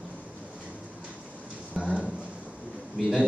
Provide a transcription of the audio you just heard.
Mina.